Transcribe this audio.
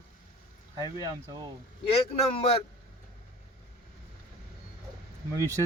Highway आमचा हो. एक नंबर. मग विषय.